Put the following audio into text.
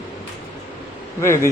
Vedi.